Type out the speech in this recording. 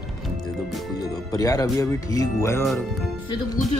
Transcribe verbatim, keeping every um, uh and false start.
दे दो, बिल्कुल दे दो। पर यार अभी अभी ठीक हुआ है और मैं तो पूछ।